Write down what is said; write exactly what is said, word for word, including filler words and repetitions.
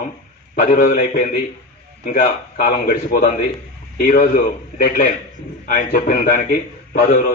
పది రోజులు అయిపోయింది, ఇంకా కాలం గడిచిపోతుంది. ఈరోజు డెడ్ లైన్ ఆయన చెప్పిన దానికి పదో రోజు.